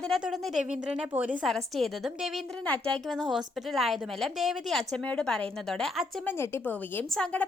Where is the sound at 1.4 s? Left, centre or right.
Centre.